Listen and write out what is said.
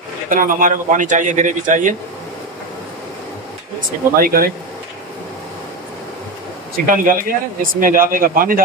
जितना हमारे को पानी चाहिए, ग्रेवी चाहिए, इसकी भुनाई करें। चिकन गल गया है, इसमें डालेगा पानी।